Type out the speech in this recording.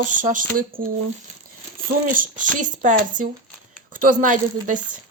Шашлику. Суміш 6 перців. Хто знайдете десь.